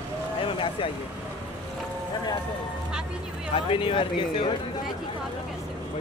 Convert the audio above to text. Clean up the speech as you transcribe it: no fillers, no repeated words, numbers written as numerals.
आइए मैम, यहाँ से आइए। Happy New Year. Happy New Year, कैसे हो? मैं ठीक हूँ, आप लोग कैसे हो?